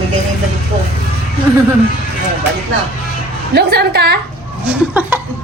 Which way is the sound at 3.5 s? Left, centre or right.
Right.